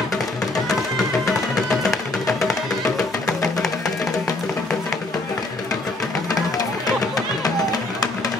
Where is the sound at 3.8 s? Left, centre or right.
Left.